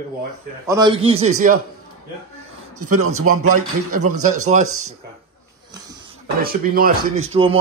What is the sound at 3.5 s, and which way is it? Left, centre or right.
Speech, right.